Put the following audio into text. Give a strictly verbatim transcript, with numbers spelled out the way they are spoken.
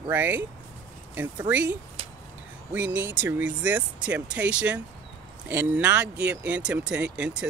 Right? And three, we need to resist temptation and not give in into